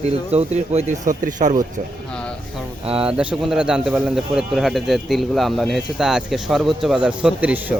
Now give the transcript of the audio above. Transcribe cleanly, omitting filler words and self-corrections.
তিল 34, 35, 36 সর্বোচ্চ। হ্যাঁ, সর্বোচ্চ। দর্শক বন্ধুরা, জানতে পারলেন যে ফরিদপুর হাটে যে তিলগুলো আমদানি হয়েছে তা আজকে সর্বোচ্চ বাজার 3600।